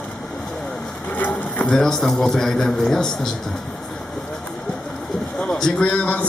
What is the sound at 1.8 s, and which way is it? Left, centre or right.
A man's voice, centre.